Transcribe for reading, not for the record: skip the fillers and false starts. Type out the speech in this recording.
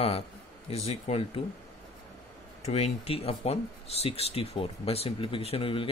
R is equal to 20 upon 64. By simplification we will get.